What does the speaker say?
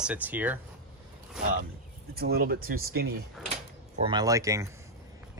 Sits here. It's a little bit too skinny for my liking.